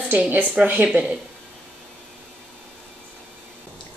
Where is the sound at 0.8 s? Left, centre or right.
Centre.